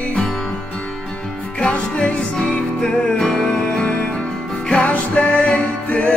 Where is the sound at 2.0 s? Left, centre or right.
Left.